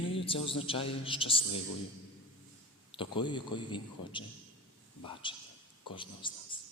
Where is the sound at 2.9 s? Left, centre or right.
Centre.